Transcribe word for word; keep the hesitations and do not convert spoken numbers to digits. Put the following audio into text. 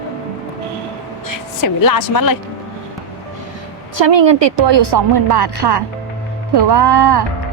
เสียเวลาใช่ไหมเลย ฉันมีเงินติดตัวอยู่ สองหมื่น บาทค่ะ เผื่อว่า